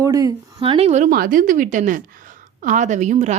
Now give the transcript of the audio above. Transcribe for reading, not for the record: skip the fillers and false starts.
அனைவரும் அதிர்ந்து விட்டனர். ஆதவியும்.